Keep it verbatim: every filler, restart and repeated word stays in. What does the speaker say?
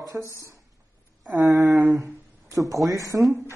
Gottes äh, zu prüfen.